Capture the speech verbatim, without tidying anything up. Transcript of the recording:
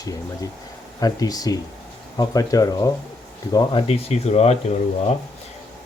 ရှိတယ်မှာကြည့် R T C အောက်ကကြတော့ဒီကောင် R T C ဆိုတော့ကျွန်တော်တို့က။